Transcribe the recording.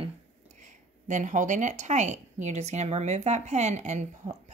Then holding it tight, you're just going to remove that pin and